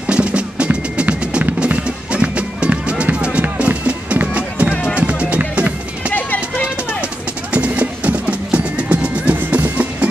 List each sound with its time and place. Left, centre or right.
0.0 s music: centre
6.1 s music: left
7.5 s music: right